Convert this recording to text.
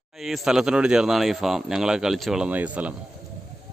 ഈ സ്ഥലത്തിനോട് ചേർന്നാണ് ഈ ഫാം. ഞങ്ങളെ കളിച്ച് വളർന്ന ഈ സ്ഥലം.